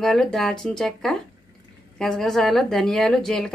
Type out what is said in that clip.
దాల్చిన చెక్క, గసగసాలు, ధనియాలు, జీలకర్ర.